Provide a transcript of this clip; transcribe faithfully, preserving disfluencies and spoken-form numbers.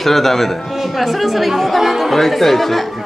それはダメだよ。ほら、そろそろ行こうかなと思って。これ行ったでしょ。